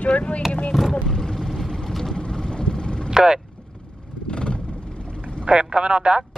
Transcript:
Jordan, will you give me a couple? Good. Okay, I'm coming on back.